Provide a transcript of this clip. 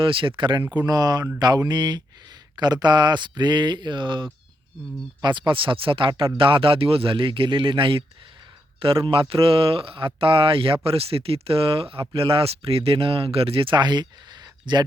शेतकऱ्यांकडून डावणी करता स्प्रे 5-5, 7-7, 8-8, 10-10 दिवस झाले गेलेले नाहीत. तर मात्र आता ह्या परिस्थितीत आपल्याला स्प्रे देणं गरजेचं आहे. ज्या.